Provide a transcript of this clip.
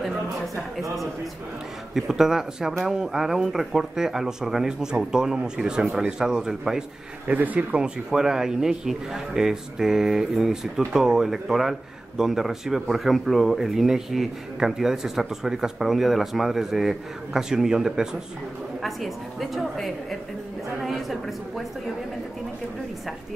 Tenemos esa situación. Diputada, ¿se hará un recorte a los organismos autónomos y descentralizados del país? Es decir, como si fuera INEGI, el Instituto Electoral, donde recibe, por ejemplo, el INEGI cantidades estratosféricas para un Día de las Madres de casi 1 millón de pesos. Así es. De hecho, les dan a ellos el presupuesto y obviamente tienen que priorizar.